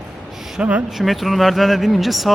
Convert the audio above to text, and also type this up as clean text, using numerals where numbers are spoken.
Hemen şu metronun merdivenlerden inince sağ.